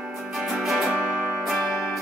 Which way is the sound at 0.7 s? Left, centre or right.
Centre.